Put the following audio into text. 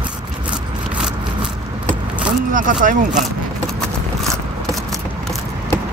こんな硬いもんかな。